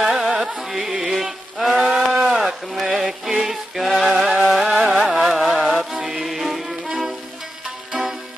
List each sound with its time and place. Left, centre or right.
0.0 s music: centre
1.1 s a sound: centre
3.3 s music: centre
5.0 s carnatic music: centre
5.7 s music: right
6.2 s music: centre